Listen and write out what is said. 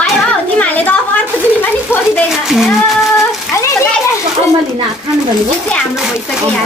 भयो, तिमीहरूले त अब अर्को जुनीमा नि छोडिँदैन। यो चाहिँ हाम्रो भइसक्यो।